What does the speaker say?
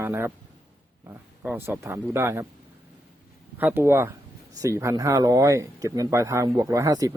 นะครับ นะก็สอบถามดูได้ครับ ค่าตัว 4,500 เก็บเงินปลายทางบวก 150